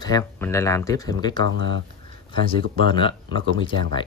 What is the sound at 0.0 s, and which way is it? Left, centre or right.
Speech, centre.